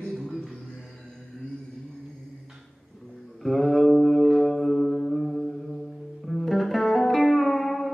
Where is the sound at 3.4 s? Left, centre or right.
Centre.